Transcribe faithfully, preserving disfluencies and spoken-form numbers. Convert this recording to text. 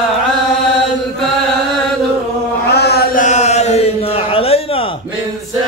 البدر علينا علينا من.